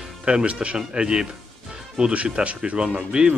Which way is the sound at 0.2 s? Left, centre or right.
Right.